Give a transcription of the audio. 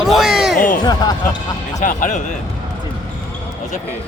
뭐해? 어. 괜찮아, 가려도 돼. 어차피.